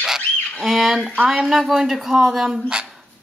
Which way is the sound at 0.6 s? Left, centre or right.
Centre.